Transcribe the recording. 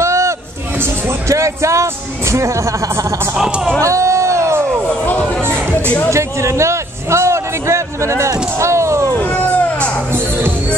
Up! Carrot Top! Oh! Kick to the nuts! Oh, then he grabs him in the nuts! Oh!